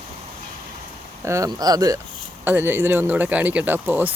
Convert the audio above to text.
ഇതിനെ ഒന്നുകൂടെ കാണിക്കട്ടെ. പോസ്.